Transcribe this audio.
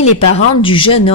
Les parents du jeune